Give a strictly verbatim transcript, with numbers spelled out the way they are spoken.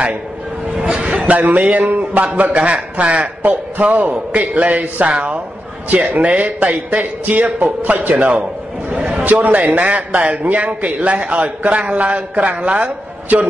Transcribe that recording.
ដែលមានបទវកហៈថា ពុទ្ធោកិលេសោជានេតៃតិជាពុទ្ធជណោ ជនឯណាដែលញ៉ាំងកិលេសឲ្យក្រាស់ឡើងក្រាស់ឡើង ជន